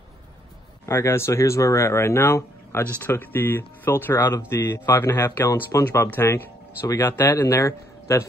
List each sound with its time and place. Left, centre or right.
0.8 s speech: left
5.5 s speech: left
6.2 s speech: left
7.4 s a man's voice: left